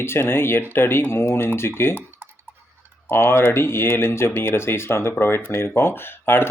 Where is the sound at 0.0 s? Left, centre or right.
Left.